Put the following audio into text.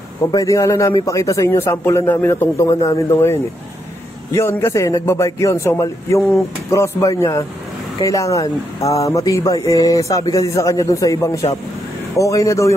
Kung pwede nga lang namin pakita sa inyo, sample lang namin na tungtungan namin to ngayon eh. Yon kasi, nagbabike yon. So, yung crossbar niya, kailangan matibay. Eh, sabi kasi sa kanya dun sa ibang shop, okay na daw yung